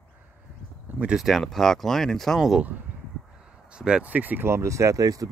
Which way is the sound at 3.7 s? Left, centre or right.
Centre.